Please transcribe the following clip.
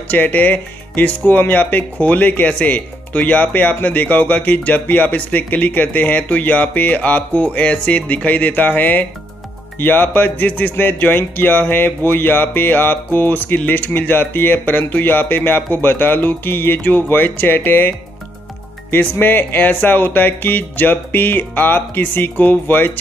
Chat है इसको हम यहाँ पे खोले कैसे। तो यहाँ पे आपने देखा होगा कि जब भी आप इस पर क्लिक करते हैं तो यहाँ पे आपको ऐसे दिखाई देता है। यहाँ पर जिस जिसने ज्वाइन किया है वो यहाँ पे आपको उसकी लिस्ट मिल जाती है। परंतु यहाँ पे मैं आपको बता दूँ कि ये जो वॉइस चैट है इसमें ऐसा होता है कि जब भी आप किसी को वॉइस